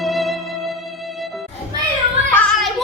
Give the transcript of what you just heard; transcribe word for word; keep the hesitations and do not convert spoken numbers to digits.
ไม่รู้ ปลาอะไร